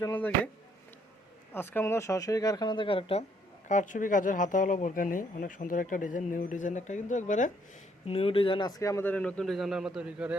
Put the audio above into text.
Channel থেকে আজকে আমাদের সরাসরি কারখানা থেকে আরেকটা কারচুপি কাজের হাতাওয়ালা বোরকা নিয়ে অনেক সুন্দর একটা design, new design একটা, কিন্তু একবারে নিউ ডিজাইন। আজকে আমাদের এই নতুন ডিজাইন আমরা তৈরি করে।